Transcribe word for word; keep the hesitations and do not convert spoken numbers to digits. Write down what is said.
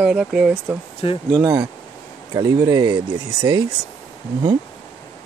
¿Verdad? Creo esto. Sí. De una calibre dieciséis. Uh-huh.